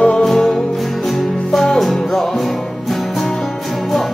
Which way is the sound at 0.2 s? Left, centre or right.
Centre.